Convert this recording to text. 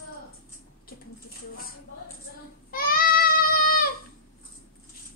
Ik heb hem gekild. Ah!